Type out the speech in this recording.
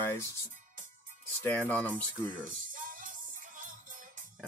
Stand on them scooters. And